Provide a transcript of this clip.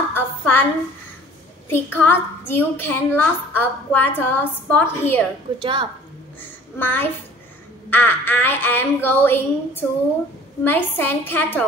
Of fun because you can lots of water sport here. Good job. I am going to make sand castle.